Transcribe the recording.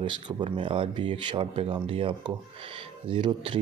इसके ऊपर मैं आज भी एक शॉर्ट पैगाम दिया आपको। 03।